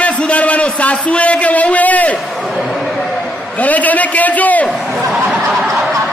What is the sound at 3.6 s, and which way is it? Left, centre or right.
A man's voice, left.